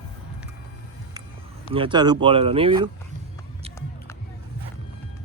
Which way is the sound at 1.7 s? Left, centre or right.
Centre.